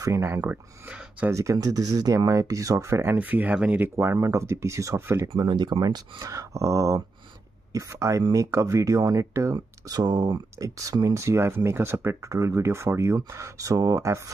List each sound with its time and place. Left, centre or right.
0.0 s speech: right
0.8 s speech: centre
1.3 s speech: right
3.2 s speech: right
3.9 s speech: right
5.5 s speech: right
5.8 s speech: right
6.2 s speech: right
11.2 s speech: right